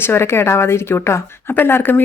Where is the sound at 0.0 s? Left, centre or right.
Left.